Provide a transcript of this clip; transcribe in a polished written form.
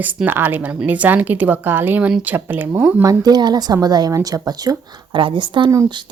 ఆలయం. నిజానికి ఇది ఒక ఆలయం అని చెప్పలేము, మందిరాల సముదాయం అని చెప్పచ్చు. రాజస్థాన్ నుంచి.